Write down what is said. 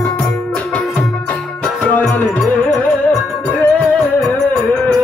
দয়াল রে।